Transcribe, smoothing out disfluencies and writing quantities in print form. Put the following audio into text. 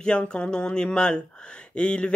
Bien quand on est mal. Et il